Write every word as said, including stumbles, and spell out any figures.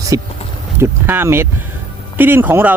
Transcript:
สิบจุดห้า เมตร ที่ดินของเรา